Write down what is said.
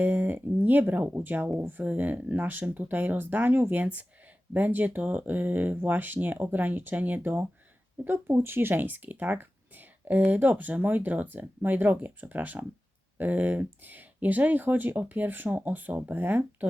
Nie brał udziału w naszym tutaj rozdaniu, więc będzie to właśnie ograniczenie do płci żeńskiej, tak? Dobrze, moi drodzy, moje drogie, przepraszam. Jeżeli chodzi o pierwszą osobę, to